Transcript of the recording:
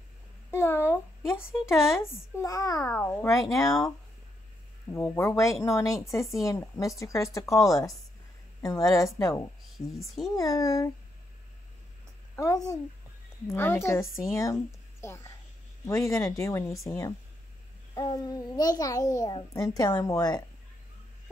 No. Yes, he does. No. Right now? Well, we're waiting on Aunt Sissy and Mr. Chris to call us and let us know he's here. You want to go see him? Yeah. What are you going to do when you see him? Look at him. And tell him what?